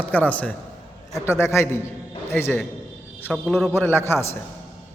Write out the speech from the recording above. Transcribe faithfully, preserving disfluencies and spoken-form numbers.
আছে, একটা দেখাই দিই। এই যে সবগুলোর উপরে লেখা আছে।